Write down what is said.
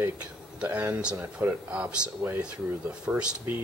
Take the ends and I put it opposite way through the first bead.